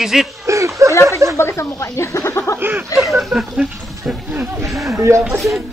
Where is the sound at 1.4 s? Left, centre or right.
Left.